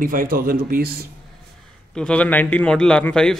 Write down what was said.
5,000 rupees. 2019 model R15।